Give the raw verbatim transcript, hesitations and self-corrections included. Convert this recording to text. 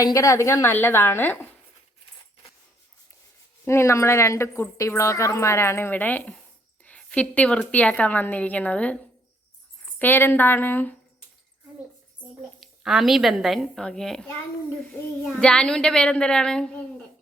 ഭയങ്കര അധികം നല്ലതാണ്. ഇനി നമ്മളെ രണ്ട് കുട്ടി ബ്ലോഗർമാരാണ് ഇവിടെ ഭിത്തി വൃത്തിയാക്കാൻ വന്നിരിക്കുന്നത്. പേരെന്താണ്? ആമി ബന്ധൻ. ഓക്കെ. ജാനുവിന്റെ പേരെന്തരാണ്?